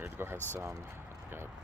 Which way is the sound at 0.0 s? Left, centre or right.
Right.